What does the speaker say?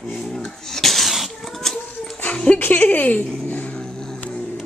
Okay.